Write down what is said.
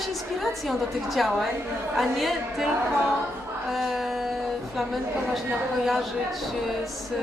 Inspiracją do tych działań, a nie tylko flamenco ma się nam kojarzyć z